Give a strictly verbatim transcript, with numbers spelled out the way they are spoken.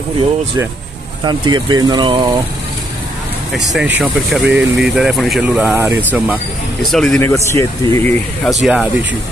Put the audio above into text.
Curiose, tanti che vendono extension per capelli, telefoni cellulari, insomma, i soliti negozietti asiatici.